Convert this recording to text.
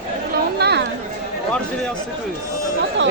এগুলো না? Original sequence. কত?